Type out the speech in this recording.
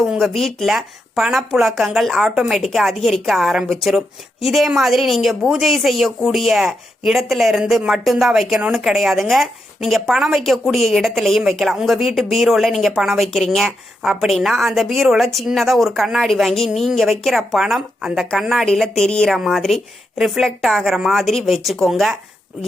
உங்கள் வீட்டில் பணப்புழக்கங்கள் ஆட்டோமேட்டிக்காக அதிகரிக்க ஆரம்பிச்சிரும். இதே மாதிரி நீங்கள் பூஜை செய்யக்கூடிய இடத்துல இருந்து மட்டும்தான் வைக்கணும்னு கிடையாதுங்க. நீங்கள் பணம் வைக்கக்கூடிய இடத்துலையும் வைக்கலாம். உங்கள் வீட்டு பீரோவில் நீங்கள் பணம் வைக்கிறீங்க அப்படின்னா அந்த பீரோவில் சின்னதாக ஒரு கண்ணாடி வாங்கி நீங்கள் வைக்கிற பணம் அந்த கண்ணாடியில் தெரிகிற மாதிரி, ரிஃப்ளெக்ட் ஆகிற மாதிரி வச்சுக்கோங்க.